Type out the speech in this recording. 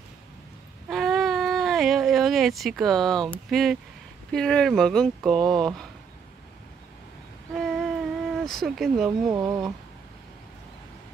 아, 여기 지금 비를 머금고, 아, 쑥이 너무.